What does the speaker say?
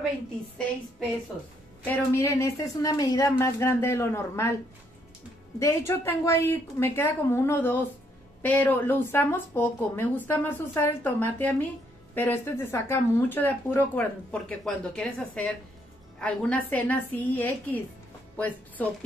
26 pesos. Pero miren, esta es una medida más grande de lo normal. De hecho, tengo ahí, me queda como uno o dos, pero lo usamos poco. Me gusta más usar el tomate a mí, pero este te saca mucho de apuro porque cuando quieres hacer alguna cena así X, pues sopita.